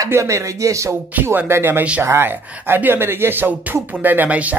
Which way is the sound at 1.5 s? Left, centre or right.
Right.